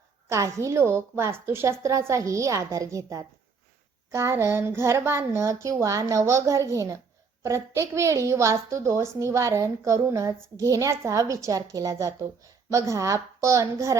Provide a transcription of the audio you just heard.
काही लोक वास्तुशास्त्राचाही आधार घेतात, कारण घर बांधणं किंवा नवं घर घेणं प्रत्येक वेळी वास्तुदोष निवारण करूनच घेण्याचा विचार केला जातो. बघा, पण घरा.